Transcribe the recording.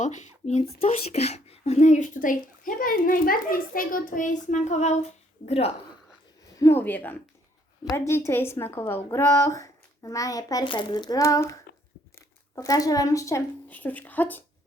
Więc Tośka, ona już tutaj, chyba najbardziej z tego to jej smakował groch. Mówię wam. Bardziej to jej smakował groch. Normalnie perfekt groch. Pokażę wam jeszcze sztuczkę. Chodź.